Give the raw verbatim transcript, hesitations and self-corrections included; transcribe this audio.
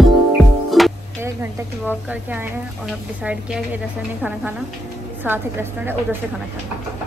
एक घंटे की वॉक करके आए हैं और अब डिसाइड किया कि इधर से नहीं खाना खाना, साथ एक रेस्टोरेंट है उधर से खाना खाना।